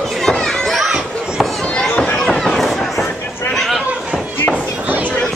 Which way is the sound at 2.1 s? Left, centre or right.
Centre.